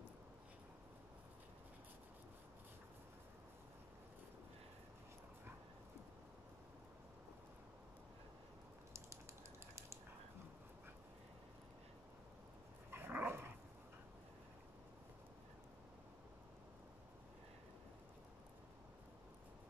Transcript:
(no speech)